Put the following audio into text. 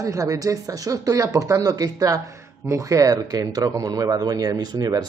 Es la belleza. Yo estoy apostando que esta mujer que entró como nueva dueña de Miss Universo